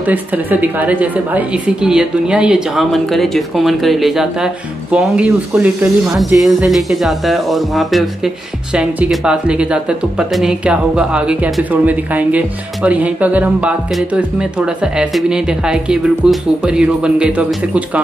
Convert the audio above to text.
तो इस तरह से दिखा रहे जैसे भाई इसी की ये दुनिया, ये जहाँ मन करे जिसको मन करे ले जाता है। वोंग ही उसको लिटरली वहाँ जेल से लेके जाता है और वहाँ पे उसके शैंगची के पास लेके जाता है। तो पता नहीं क्या होगा आगे के एपिसोड में दिखाएंगे। और यहीं पे अगर हम बात करें तो इसमें थोड़ा सा ऐसे भी नहीं दिखाया कि ये बिल्कुल सुपर हीरो बन गए तो अब इसे कुछ काम।